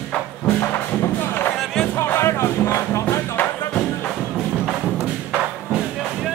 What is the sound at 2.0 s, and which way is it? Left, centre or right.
Music, left.